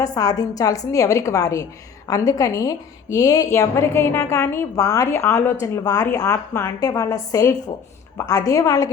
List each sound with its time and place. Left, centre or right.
0.0 s a woman's voice: left
5.1 s a woman's voice: left
5.8 s a woman's voice: left
6.1 s a woman's voice: left